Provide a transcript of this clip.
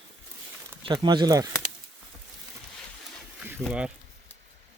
Çakmacılar. Şu var.